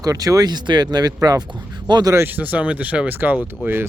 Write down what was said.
Корчовики стоять на відправку. О, до речі, це самий дешевий скаут, ой,